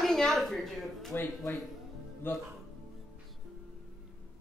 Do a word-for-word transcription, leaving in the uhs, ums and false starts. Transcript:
Out of here, dude. Wait, wait. Look.